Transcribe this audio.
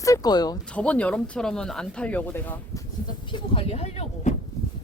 거예요. 저번 여름처럼은 안 타려고 내가 진짜 피부 관리하려고.